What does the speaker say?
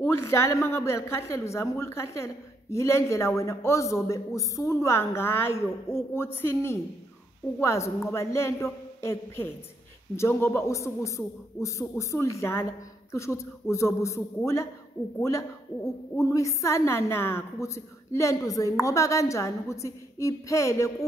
Udlale, uma ngabe uyalikhahlela, uzama ukulikhahlela, yile ndlela wena ozobe usulwa ngayo ukuthini ukwazi ukunqoba lento ekuphethe. Njengoba usuke usulidlala, kusho ukuthi uzobe usugula, ugula, ulwisana nakho ukuthi lento uzoyinqoba kanjani ukuthi iphele.